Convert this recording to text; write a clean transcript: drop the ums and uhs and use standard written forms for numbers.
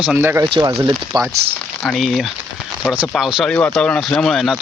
संध्याकाळचे वाजलेत 5 आणि थोडंसं पावसाळी वातावरण असल्यामुळे ना.